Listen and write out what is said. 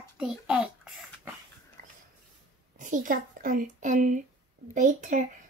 The eggs. She got an better.